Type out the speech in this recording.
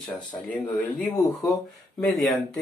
Saliendo del dibujo mediante